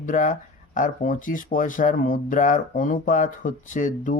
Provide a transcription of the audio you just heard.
মুদ্রা আর 25 পয়সার মুদ্রার অনুপাত হচ্ছে 2।